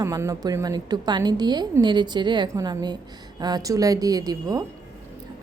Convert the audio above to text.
সামান্য পরিমাণ একটু পানি দিয়ে নেড়ে চেড়ে এখন আমি চুলায় দিয়ে দিব।